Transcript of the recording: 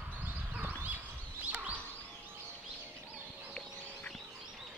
(no speech)